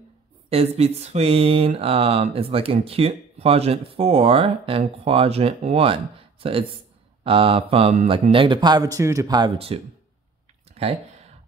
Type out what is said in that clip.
Is between, it's like in quadrant 4 and quadrant 1. So it's from like negative pi over 2 to pi over 2. Okay.